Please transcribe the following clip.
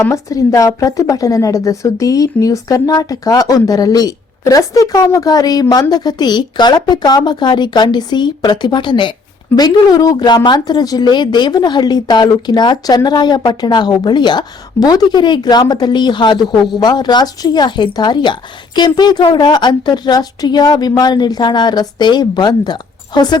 ಗ್ರಾಮಸ್ಥರಿಂದ ಪ್ರತಿಭಟನೆ ನಡೆದ ಸುದ್ದಿ ನ್ಯೂಸ್ ಕರ್ನಾಟಕ ಒಂದರಲ್ಲಿ. ರಸ್ತೆ ಕಾಮಗಾರಿ ಮಂದಗತಿ, ಕಳಪೆ ಕಾಮಗಾರಿ ಖಂಡಿಸಿ ಪ್ರತಿಭಟನೆ. ಬೆಂಗಳೂರು ಗ್ರಾಮಾಂತರ ಜಿಲ್ಲೆ ದೇವನಹಳ್ಳಿ ತಾಲೂಕಿನ ಚನ್ನರಾಯಪಟ್ಟಣ ಹೋಬಳಿಯ ಬೂದಿಗೆರೆ ಗ್ರಾಮದಲ್ಲಿ ಹಾದು ಹೋಗುವ ರಾಷ್ಟ್ರೀಯ ಹೆದ್ದಾರಿಯ ಕೆಂಪೇಗೌಡ ಅಂತಾರಾಷ್ಟ್ರೀಯ ವಿಮಾನ ನಿಲ್ದಾಣ ರಸ್ತೆ ಬಂದ್. ಹೊಸ.